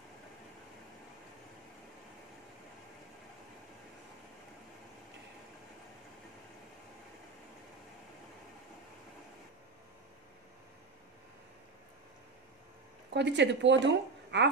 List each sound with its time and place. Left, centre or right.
13.1 s a woman's voice: right